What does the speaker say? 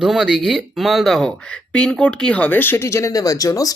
ধুমাদিঘি, Malda. Pin code কী হবে সেটি জেনে নেওয়ার জন্য।